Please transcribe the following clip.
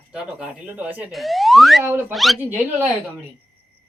ટાટો કાઢેલો તો હશે તે. એ આ ઓલો પકાજી જઈલો લાવ્યો તો હમણાં.